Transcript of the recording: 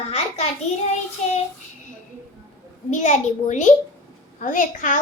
બહાર કાઢી રહી છે. બિલાડી બોલી, હવે ખાવ.